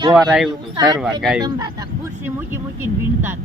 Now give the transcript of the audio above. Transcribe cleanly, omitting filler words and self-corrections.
ગોર આવ્યું હતું સરવા ગાયું. ખુરશી મૂકી મૂકીને વીણતા.